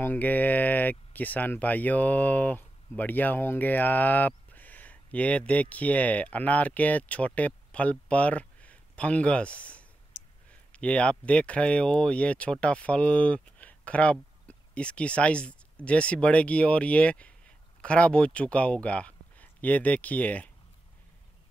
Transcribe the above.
होंगे किसान भाइयों, बढ़िया होंगे आप। ये देखिए अनार के छोटे फल पर फंगस, ये आप देख रहे हो। ये छोटा फल खराब, इसकी साइज जैसी बढ़ेगी और ये खराब हो चुका होगा। ये देखिए।